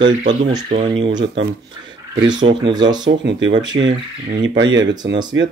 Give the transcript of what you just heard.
Подумал, что они уже там присохнут, засохнут и вообще не появятся на свет.